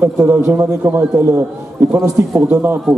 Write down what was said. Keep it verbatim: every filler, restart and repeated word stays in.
Donc, je me demandais comment étaient le, les pronostics pour demain pour.